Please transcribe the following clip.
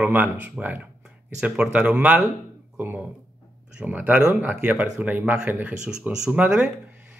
Romanos. Bueno, y se portaron mal, como pues lo mataron. Aquí aparece una imagen de Jesús con su madre.